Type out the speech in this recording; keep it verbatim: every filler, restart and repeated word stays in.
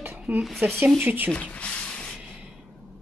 Совсем чуть-чуть.